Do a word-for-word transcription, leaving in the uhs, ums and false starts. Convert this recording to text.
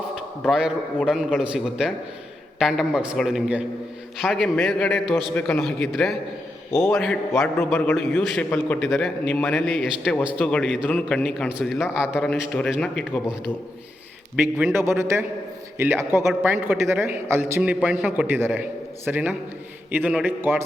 Drawer ವುಡನ್ಗಳು ಸಿಗುತ್ತೆ, tandem ಬಾಕ್ಸ್ಗಳು ನಿಮಗೆ. ಹಾಗೆ ಮೇಲ್ಗಡೆ ತೋರಿಸ್ಬೇಕನ್ನೋ ಹಾಗಿದ್ರೆ ಓವರ್ ಹೆಡ್ ವಾರ್ಡ್ರೋಬರ್ಗಳು ಯು ಶೇಪಲ್ಲಿ ಕೊಟ್ಟಿದ್ದಾರೆ. ನಿಮ್ಮ ಮನೇಲಿ ಎಷ್ಟೇ ವಸ್ತುಗಳು ಇದ್ರೂ ಕಣ್ಣಿಗೆ ಕಾಣಿಸೋದಿಲ್ಲ, ಆ ಥರ ನೀವು ಸ್ಟೋರೇಜ್ನ ಇಟ್ಕೋಬಹುದು. ಬಿಗ್ ವಿಂಡೋ ಬರುತ್ತೆ. ಇಲ್ಲಿ ಅಕ್ವಾಗಾರ್ಡ್ ಪಾಯಿಂಟ್ ಕೊಟ್ಟಿದ್ದಾರೆ, ಅಲ್ಲಿ ಚಿಮ್ನಿ ಪಾಯಿಂಟ್ನ ಕೊಟ್ಟಿದ್ದಾರೆ, ಸರಿನಾ? ಇದು ನೋಡಿ ಕ್ವಾರ್ಟ್ಸ್.